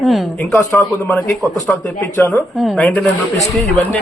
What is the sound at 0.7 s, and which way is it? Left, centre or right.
Speech, left.